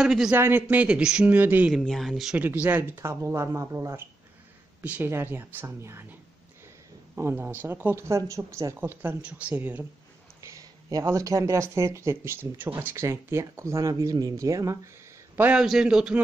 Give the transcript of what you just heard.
Bir dizayn etmeyi de düşünmüyor değilim yani. Şöyle güzel bir tablolar mablolar bir şeyler yapsam yani. Ondan sonra koltuklarım çok güzel. Koltuklarımı çok seviyorum. Alırken biraz tereddüt etmiştim. Çok açık renk diye kullanabilir miyim diye ama bayağı üzerinde oturma.